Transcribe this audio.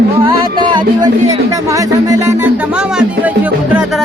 તો આ હતા આદિવાસી એકતા મહાસંમેલન. તમામ આદિવાસીઓ ગુજરાત.